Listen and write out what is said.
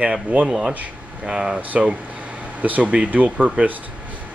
Have one launch, so this will be dual purposed.